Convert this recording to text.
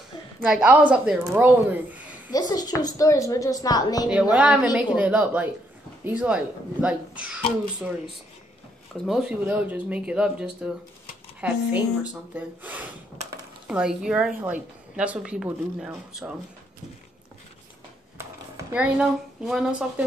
Like, I was up there rolling. This is true stories. We're just not naming. Yeah, we're not even making it up. Like, these are like true stories. Because most people, they'll just make it up just to have fame or something. Like, you're right. Like, that's what people do now. So, you already know. You want to know something?